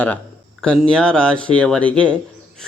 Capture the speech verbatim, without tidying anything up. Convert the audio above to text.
ಕನ್ಯಾ ರಾಶಿಯವರಿಗೆ.